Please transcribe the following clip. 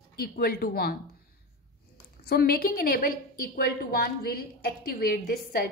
equal to 1. So making enable equal to 1 will activate this circuit.